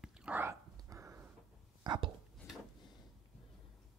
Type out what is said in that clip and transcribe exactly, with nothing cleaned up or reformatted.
Alright. Apple.